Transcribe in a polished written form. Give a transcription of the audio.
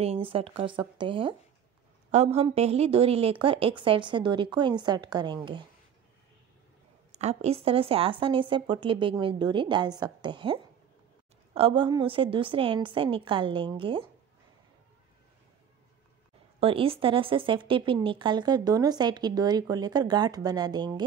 Insert कर सकते हैं। अब हम पहली डोरी लेकर एक साइड से डोरी को इंसर्ट करेंगे। आप इस तरह से आसानी से पोटली बैग में डोरी डाल सकते हैं। अब हम उसे दूसरे एंड से निकाल लेंगे और इस तरह से सेफ्टी पिन निकालकर दोनों साइड की डोरी को लेकर गांठ बना देंगे।